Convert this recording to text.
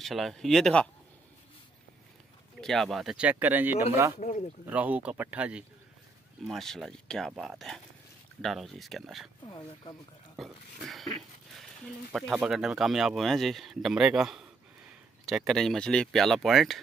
चला ये दिखा, क्या बात है, चेक करें जी डमरा रोहू का पट्ठा जी, माशाल्लाह जी क्या बात है। डालो जी इसके अंदर, पट्ठा पकड़ने में कामयाब हुए हैं जी डमरे का। चेक करें जी मछली, प्याला पॉइंट।